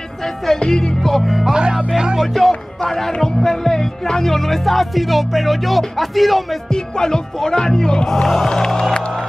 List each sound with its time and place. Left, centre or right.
0.6 s speech: left
1.0 s music: centre
1.5 s speech: right
2.1 s music: centre
2.8 s speech: centre
3.3 s music: centre
6.7 s speech: left
8.5 s speech: left